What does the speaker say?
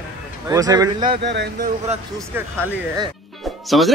वो से बिल्डर थे रहीम भाई, ऊपर चूस के खाली है। समझ रहे?